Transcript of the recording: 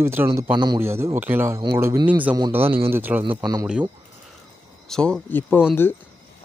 Withdrawal வந்து பண்ண முடியாது, ஓகேங்களா? உங்களோட வின்னிங்ஸ் அமௌண்ட்டை தான் நீங்கள் வந்து வித்ட்ரால் வந்து பண்ண முடியும். ஸோ இப்போ வந்து